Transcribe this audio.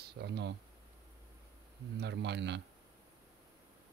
Оно нормально.